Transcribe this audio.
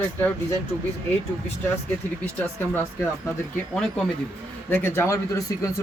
একটা design two piece. এই two পিসটা আজকে, থ্রি পিসটা আজকে আমরা আপনাদেরকে অনেক কমে দিব। দেখেন, জামার ভিতরে সিকোয়েন্সের।